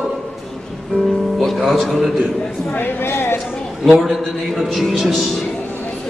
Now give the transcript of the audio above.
What God's going to do. Lord, in the name of Jesus,